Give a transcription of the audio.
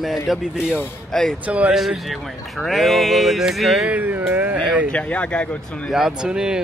Man, W video. Hey, tell them that shit just went crazy. Crazy, man. Man, hey. Y'all gotta go tune in. Y'all tune in.